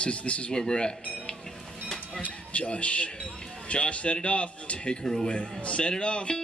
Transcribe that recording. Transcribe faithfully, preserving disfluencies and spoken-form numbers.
This is, this is where we're at. Josh. Josh, set it off. Take her away. Set it off.